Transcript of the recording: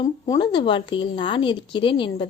உனது வாழ்க்கையில் நான் இருக்கிறேன் என்பதை.